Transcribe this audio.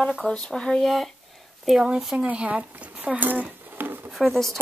Lot of clothes for her yet. The only thing I had for her for this